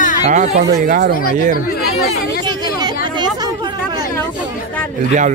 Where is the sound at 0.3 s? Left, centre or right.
Right.